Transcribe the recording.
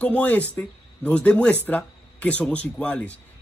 Como este nos demuestra que somos iguales.